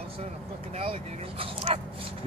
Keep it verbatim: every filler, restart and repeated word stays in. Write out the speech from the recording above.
All of a sudden, a fucking alligator.